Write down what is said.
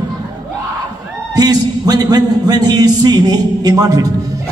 When he see me in Madrid.